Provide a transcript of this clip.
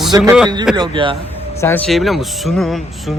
Burada kaçıncı vlog ya? Sen şey biliyor musun? Sunum, sunum.